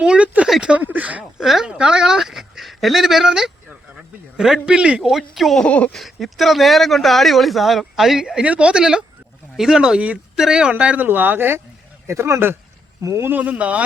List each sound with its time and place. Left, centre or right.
0.0 s a sound: centre
0.8 s a sound: right
1.2 s a sound: centre
1.6 s speech: centre
5.0 s speech: centre
5.6 s speech: centre
5.9 s speech: centre
11.0 s speech: right
13.0 s speech: right
13.2 s speech: right